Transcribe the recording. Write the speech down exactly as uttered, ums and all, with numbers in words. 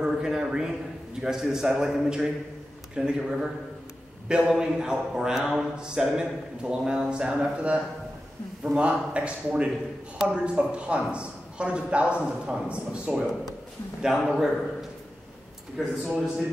Hurricane Irene, did you guys see the satellite imagery? Connecticut River? Billowing out brown sediment into Long Island Sound after that. Vermont exported hundreds of tons, hundreds of thousands of tons of soil down the river because the soil just didn't.